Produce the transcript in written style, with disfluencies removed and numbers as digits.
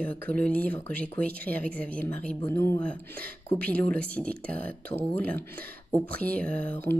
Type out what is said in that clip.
Que le livre que j'ai coécrit avec Xavier-Marie Bonneau, Copilul și Dictatorul, au prix.